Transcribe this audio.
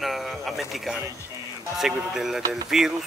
A mendicare a seguito del virus.